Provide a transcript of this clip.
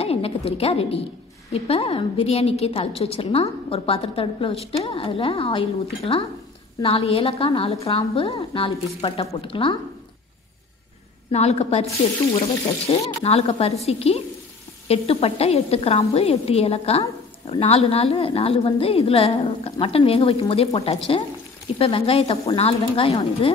எண்ணெய் கத்திரிக்காய் ரெடி. இப்போ பிரியாணிக்கு தாளித்து வச்சிடலாம். ஒரு பாத்திரத்தை அடுப்பில் வச்சுட்டு அதில் ஆயில் ஊற்றிக்கலாம். 4 ஏலக்காய், 4 கிராம்பு, 4 பீஸ் பட்டை போட்டுக்கலாம். 4 கப் அரிசி எடுத்து ஊற வச்சாச்சு. 4 கப் அரிசிக்கு 8 பட்டை, 8 கிராம்பு, 8 ஏலக்காய், 4 4 4 வந்து இதில் மட்டன் வேக வைக்கும் போதே போட்டாச்சு. இப்போ வெங்காயத்தை 4 வெங்காயம் இது.